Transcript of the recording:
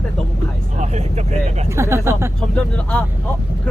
때 너무 과했어요. 네. 그래서 점점 점점.